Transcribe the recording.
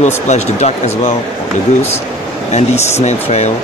Will splash the duck as well, or the goose, and the snail trail.